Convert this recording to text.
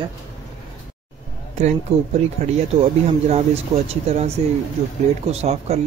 Crank के ऊपर ही खड़ी है। तो अभी हम जनाब इसको अच्छी तरह से जो प्लेट को साफ़ कर।